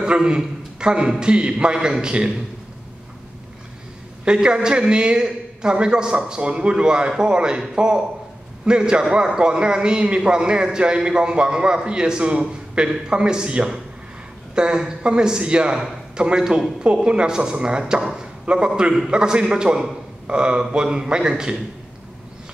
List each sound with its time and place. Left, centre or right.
0.0 s a man's voice: centre
4.2 s a man's voice: centre